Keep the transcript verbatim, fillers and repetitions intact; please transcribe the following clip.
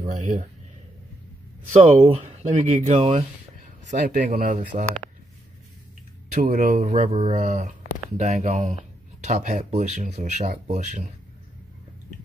Right here. So let me get going. Same thing on the other side. Two of those rubber uh, dang on top hat bushings or shock bushings.